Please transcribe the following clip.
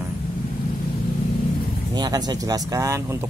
Ini akan saya jelaskan untuk